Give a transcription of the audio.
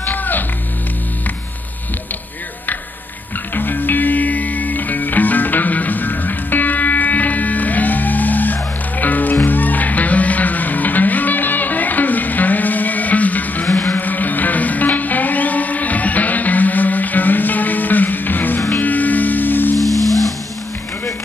Got enough beer.